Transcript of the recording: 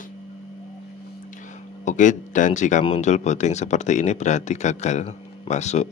Oke, dan jika muncul booting seperti ini berarti gagal masuk.